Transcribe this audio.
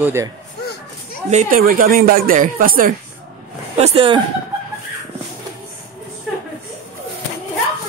Go there. Later, we're coming back there. Faster. Faster.